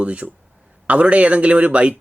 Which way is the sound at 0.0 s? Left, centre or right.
Right.